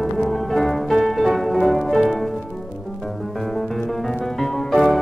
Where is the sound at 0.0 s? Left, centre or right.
Centre.